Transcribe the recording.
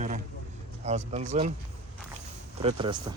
Газ, бензин, 3300.